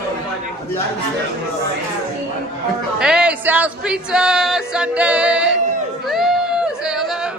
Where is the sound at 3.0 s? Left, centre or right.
Centre.